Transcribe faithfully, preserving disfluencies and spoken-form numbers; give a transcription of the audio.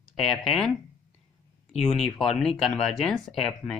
F N uniformly convergence F में।